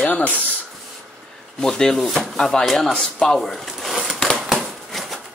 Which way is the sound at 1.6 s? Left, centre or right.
Centre.